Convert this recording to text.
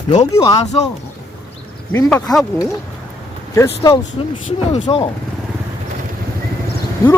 여기 와서 민박하고 게스트하우스 쓰면서.